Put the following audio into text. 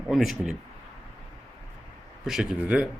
13 milim. Bu şekilde de.